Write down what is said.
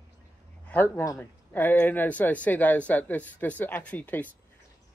Heartwarming. And as I say that, is that this actually tastes.